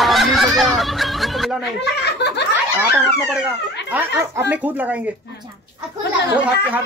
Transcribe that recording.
Miss हो गया, उनको मिला नहीं। आटा नापना पड़ेगा। अपने खुद लगाएंगे। अच्छा, खुद हाथ।